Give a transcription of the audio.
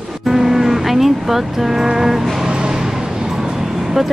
I need butter. Butter.